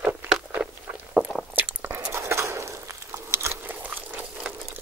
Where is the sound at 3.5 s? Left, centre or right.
Right.